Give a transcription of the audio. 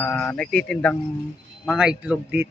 Nagtitindang mga itlog dito.